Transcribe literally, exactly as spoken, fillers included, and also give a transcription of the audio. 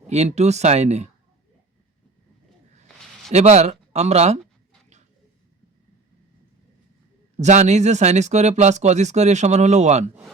Into sine A. এবার আমরা জানি যে sine square A plus cos square A সমান হলো ওয়ান।